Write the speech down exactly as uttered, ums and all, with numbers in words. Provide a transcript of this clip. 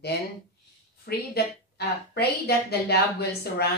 Then, pray that, uh, pray that the love will surround.